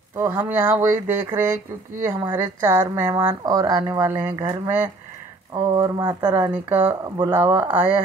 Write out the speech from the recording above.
तो हम यहाँ वही देख रहे हैं क्योंकि हमारे 4 मेहमान और आने वाले हैं घर में और माता रानी का बुलावा आया।